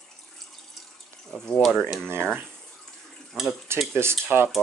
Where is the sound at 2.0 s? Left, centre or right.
Right.